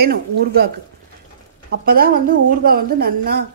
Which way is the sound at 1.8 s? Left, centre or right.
Right.